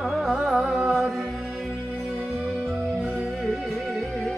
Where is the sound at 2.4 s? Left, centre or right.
Centre.